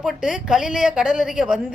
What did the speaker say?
புறப்பட்டு கலிலேயா கடலருகே வந்து.